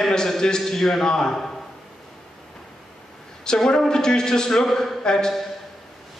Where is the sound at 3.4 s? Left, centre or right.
Centre.